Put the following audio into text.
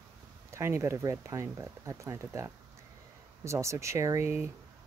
Tiny bit of red pine, but I planted that. There's also cherry.